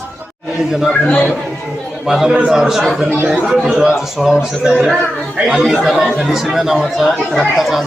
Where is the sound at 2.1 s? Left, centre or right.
Centre.